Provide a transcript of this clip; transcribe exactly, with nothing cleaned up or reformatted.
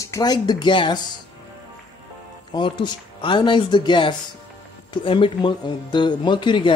Strike the gas or to ionize the gas to emit mer- uh, the mercury gas.